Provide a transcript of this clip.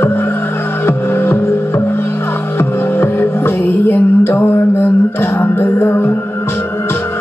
Laying dormant down below.